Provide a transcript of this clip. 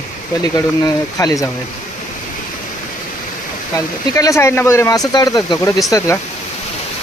पलीकडून खाली जाऊयात. खाली तिकडल्या साईडनं वगैरे मासं चढतात का? कुठं दिसतात का?